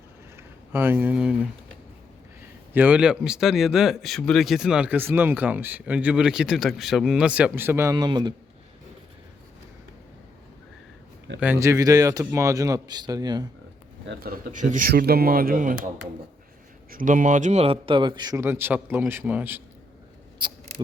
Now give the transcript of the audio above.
Aynen öyle. Ya öyle yapmışlar ya da şu braketin arkasında mı kalmış? Önce braketi mi takmışlar? Bunu nasıl yapmışlar ben anlamadım. Bence vidayı atıp macun atmışlar ya. Her tarafta Çünkü şurada macun var. Tamponda. Şurada macun var, hatta bak şuradan çatlamış macun.